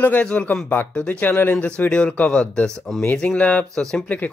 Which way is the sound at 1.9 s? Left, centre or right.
Left.